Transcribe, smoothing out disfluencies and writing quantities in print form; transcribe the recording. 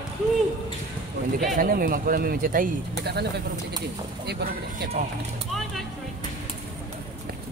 Yang dekat sana memang korang main macam tai. Dekat sana baru balik kerja. Eh, baru balik camp. Oh.